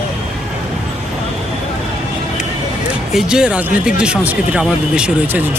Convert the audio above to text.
এই যে রাজনৈতিক যে সংস্কৃতিটা আমাদের দেশে রয়েছে, যে